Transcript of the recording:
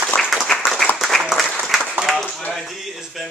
My ID is Ben.